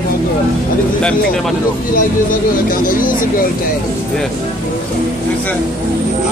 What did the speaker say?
Them thing dem a do now. Feel like there's a girl that can go use the girl toilet. Yeah. You say?